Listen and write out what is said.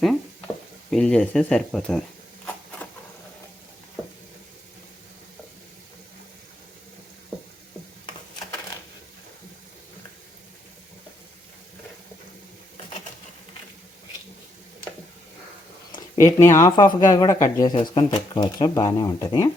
Peel చేస్తే సరిపోతుంది. వీటిని హాఫ్ హాఫ్గా కూడా కట్ చేసేసుకొని పెట్టుకోవచ్చు, బాగానే ఉంటుంది.